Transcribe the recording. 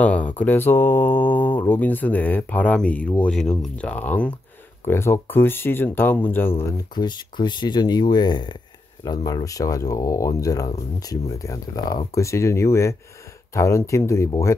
자, 그래서 로빈슨의 바람이 이루어지는 문장. 그래서 그 시즌, 다음 문장은 그 시즌 이후에 라는 말로 시작하죠. 언제라는 질문에 대한 대답. 그 시즌 이후에 다른 팀들이 뭐.